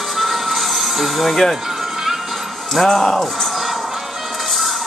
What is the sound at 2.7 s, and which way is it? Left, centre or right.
Speech, centre.